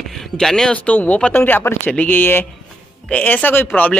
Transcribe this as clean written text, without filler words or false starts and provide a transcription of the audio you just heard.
जाने दोस्तों वो पतंग यहाँ पर चली गई है, ऐसा कोई प्रॉब्लम।